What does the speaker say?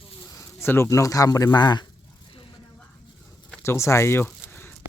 สรุปน้องทำบ่ได้มา สงสัยอยู่